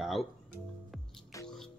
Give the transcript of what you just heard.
Out.